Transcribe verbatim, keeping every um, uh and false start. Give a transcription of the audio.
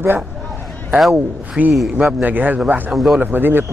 أو في مبنى جهاز مباحث امن دولة في مدينة.